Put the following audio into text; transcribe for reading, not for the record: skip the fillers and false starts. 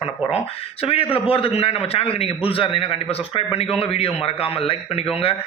பண்ண போகிறோம். ஸோ வீடியோக்குள்ளே போகிறதுக்கு முன்னாடி நம்ம சேனலுக்கு நீங்கள் புதுசாக இருந்தீங்கன்னா கண்டிப்பாக சப்ஸ்கிரைப் பண்ணிக்கோங்க. வீடியோ மறக்காமல் லைக் பண்ணிக்கோங்க.